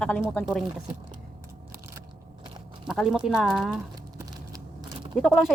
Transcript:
Nakakalimutan ko rin kasi. Makalimutin na. Dito ko lang siya.